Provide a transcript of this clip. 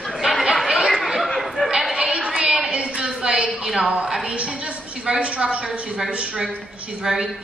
And Adrienne is just like, I mean, she's very structured, she's very strict, she's very,